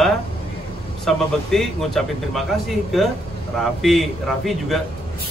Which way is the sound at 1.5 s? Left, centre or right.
Centre.